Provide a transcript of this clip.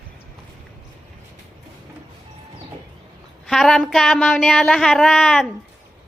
हरान कामावणे आला हरान.